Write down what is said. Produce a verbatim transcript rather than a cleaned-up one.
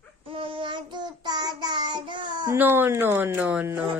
Mama tu tada. No, no, no, no.